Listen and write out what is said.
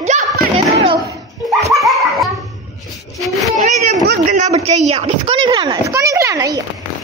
बहुत गंदा बच्चा है यार, इसको नहीं खिलाना, इसको नहीं खिलाना यार।